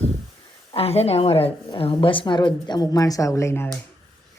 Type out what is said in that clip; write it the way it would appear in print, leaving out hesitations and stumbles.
આ છે ને અમારા બસમાં રોજ અમુક માણસો આવું લઈને આવે.